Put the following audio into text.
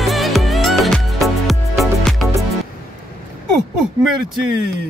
Mirchi.